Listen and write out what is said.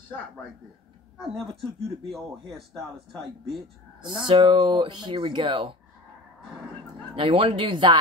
Shot right there. I never took you to be old hairstylist type bitch. So here we go. Now you want to do that.